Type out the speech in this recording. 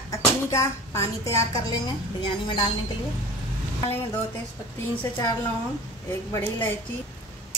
अखनी का पानी तैयार कर लेंगे बिरयानी में डालने के लिए। डालेंगे 2 तेज़ 3 से 4 लौंग, 1 बड़ी इलायची।